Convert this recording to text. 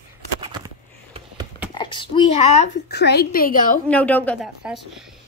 Next, we have Craig Bigo. No, don't go that fast.